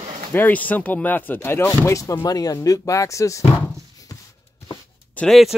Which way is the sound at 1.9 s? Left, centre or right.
Left.